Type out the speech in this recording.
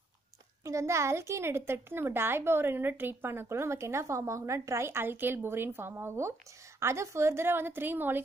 இது வந்து அல்கேன் எடுத்துட்டு நம்ம டைபோரினோட ட்ரீட் பண்ணக்குள்ள நமக்கு என்ன ஃபார்ம் ஆகும்னா ட்ரை அல்கேல் போரின் ஃபார்ம் ஆகும். அது ஃபர்தராக வந்து 3.